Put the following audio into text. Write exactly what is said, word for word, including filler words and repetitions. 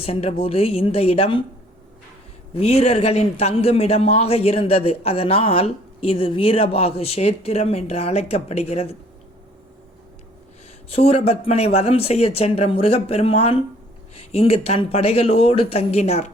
சென்றபோது இந்த இடம் வீரர்களின் தங்குமிடமாக இருந்தது. அதனால் இது வீரபாகு கஷேத்திரம் என்று அழைக்கப்படுகிறது. சூரபத்மனை வதம் செய்ய சென்ற முருகப்பெருமான் இங்கு தன் படைகளோடு தங்கினார்.